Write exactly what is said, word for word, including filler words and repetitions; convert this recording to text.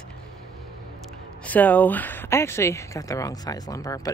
So I actually got the wrong size lumber, but